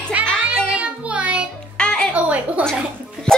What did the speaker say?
I am one. Oh wait, one.